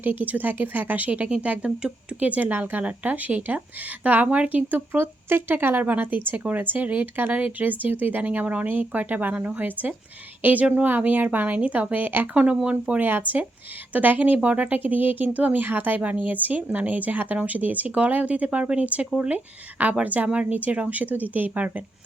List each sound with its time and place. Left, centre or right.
0.0 s speech: right